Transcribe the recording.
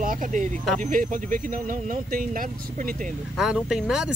Placa dele. Pode ver que não tem nada de Super Nintendo. Ah, não tem nada.